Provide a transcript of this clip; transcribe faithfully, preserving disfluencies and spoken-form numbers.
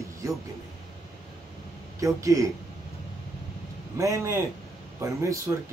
योग्य नहीं, क्योंकि मैंने परमेश्वर।